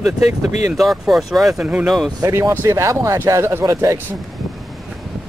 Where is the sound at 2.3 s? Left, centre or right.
Right.